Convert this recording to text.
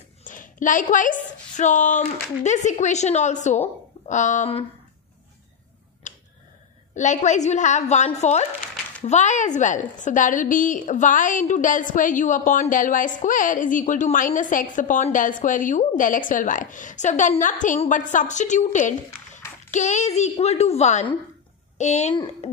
Likewise, from this equation also, likewise you'll have 1 for y as well. So that will be y into del square u upon del y square is equal to minus x upon del square u del x del y. So I've done nothing but substituted k is equal to 1 in